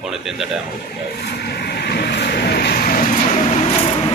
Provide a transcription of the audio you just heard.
2:45 the time ہو چکا ہے۔